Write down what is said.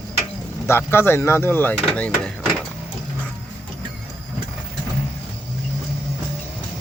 ধাক্কা যায় না দেওয়ার লাগে নাই মে আমার।